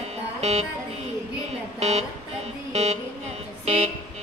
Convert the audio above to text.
త ది గిణ త ది గిణ. శ్రీ.